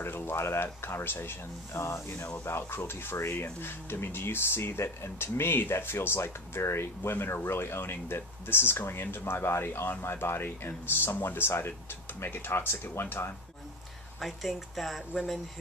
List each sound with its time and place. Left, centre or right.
0.0 s speech: left
1.8 s speech: left
2.4 s speech: left
14.2 s speech: centre